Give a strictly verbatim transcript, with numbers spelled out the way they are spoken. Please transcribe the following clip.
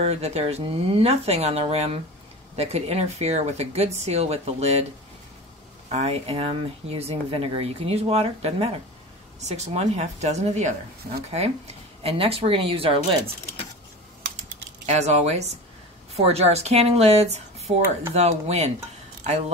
That there's nothing on the rim that could interfere with a good seal with the lid. I am using vinegar. You can use water, doesn't matter. Six of one, half dozen of the other, okay? And next we're gonna use our lids. As always, four jars canning lids for the win. I love